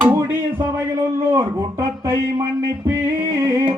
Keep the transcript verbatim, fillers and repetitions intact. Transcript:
கூடிய சபையில் உள்ளோர் குற்றத்தை மன்னிப்பீர்.